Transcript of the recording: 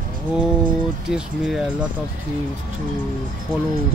Who teach me a lot of things to follow.